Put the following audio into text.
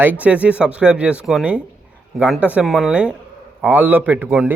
Like చేసి subscribe చేసుకొని గంట సింబల్ని ఆల్లో పెట్టుకోండి.